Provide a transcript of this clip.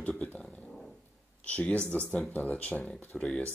Tu pytanie. Czy jest dostępne leczenie, które jest